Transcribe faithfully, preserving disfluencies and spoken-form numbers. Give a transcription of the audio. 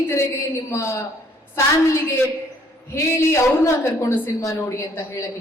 ಸ್ನೇಹಿತರಿಗೆ, ನಿಮ್ಮ ಫ್ಯಾಮಿಲಿಗೆ ಹೇಳಿ, ಅವ್ರನ್ನ ಕರ್ಕೊಂಡು ಸಿನಿಮಾ ನೋಡಿ ಅಂತ ಹೇಳಕ್.